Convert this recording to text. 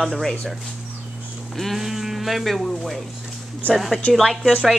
On the razor. Maybe we wait. So, but you like this right